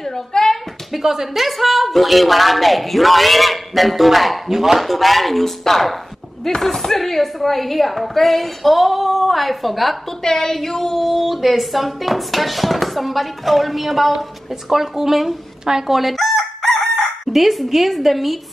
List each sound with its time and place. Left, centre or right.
0.0 s a sound: centre
1.0 s speech: centre
10.2 s speech: centre
14.7 s speech: centre
15.9 s speech: centre
16.3 s chicken: centre
17.3 s speech: centre